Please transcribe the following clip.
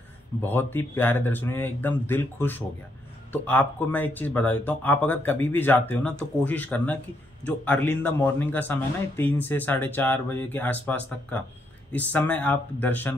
बहुत ही प्यारे दर्शन हुए, एकदम दिल खुश हो गया। तो आपको मैं एक चीज़ बता देता हूँ, आप अगर कभी भी जाते हो ना तो कोशिश करना कि जो early in the morning का समय ना, 3 से 4:30 बजे के आसपास तक का, इस समय आप दर्शन।